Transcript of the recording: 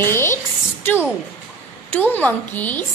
Makes two. Two monkeys.